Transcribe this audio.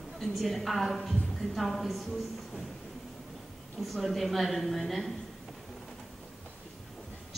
Îngeri albi cântau pe sus, cu flori de măr în mână.